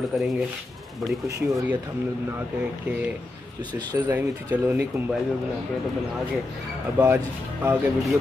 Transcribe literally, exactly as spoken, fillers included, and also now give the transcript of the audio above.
करेंगे। बड़ी खुशी हो रही है थंबनेल बना के कि जो सिस्टर्स आई हुई थी, चलो उन्हीं को मोबाइल में बनाते हैं, तो बना के अब आज आके वीडियो।